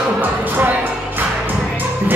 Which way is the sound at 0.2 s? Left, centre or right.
Right.